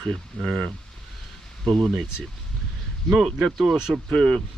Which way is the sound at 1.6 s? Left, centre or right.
Centre.